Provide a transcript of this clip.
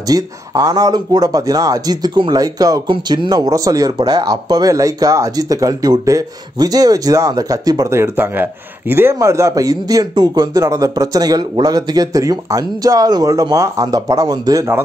அஜித். ஆனாலும் கூட பார்த்தீங்கன்னா அஜித்துக்கும் லைக்காவுக்கும் சின்ன உரசல் ஏற்பட அப்போவே லைக்கா அஜித்தை கழட்டி விட்டு விஜய் வச்சு தான் அந்த கத்தி படத்தை எடுத்தாங்க. இதே மாதிரி தான் இப்போ இந்தியன் 2க்கு வந்து நடந்த பிரச்சனைகள் உலகத்துக்கே தெரியும். 5-6 வருடமாக அந்த படம் வந்து